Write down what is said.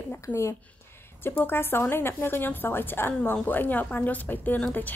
អ្នកគ្នា។ ចំពោះការស្រោះនេះអ្នកគ្នា គឺខ្ញុំស្រោះឲ្យឆ្អិនហ្មង ព្រោះអីខ្ញុំបានយកស្ពៃតឿនឹងទៅ។